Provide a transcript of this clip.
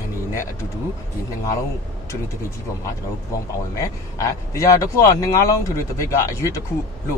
တွေနဲ့အတူတူ ဒီနှစ်ငါးလုံးထွေထွေသပိတ်ကြီးပေါ်မှာ ကျွန်တော်တို့ပူးပေါင်းပါဝင်မယ်။ အဲဒီကြတစ်ခုက နှစ်ငါးလုံးထွေထွေသပိတ်က အရွေ့တစ်ခုလို့။